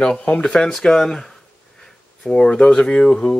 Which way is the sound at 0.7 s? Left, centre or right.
Centre.